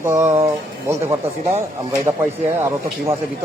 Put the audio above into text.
তো বলতে পারতাছি না, আমরা এটা পাইছি, আরো তো টিম আছে ভিতরে।